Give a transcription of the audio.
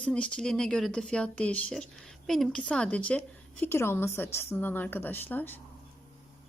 İşçiliğine göre de fiyat değişir. Benimki sadece fikir olması açısından arkadaşlar.